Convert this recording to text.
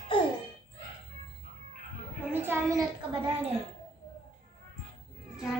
Mummy 4 minute का बना रहे। 4।